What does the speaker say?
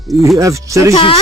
Ev serî.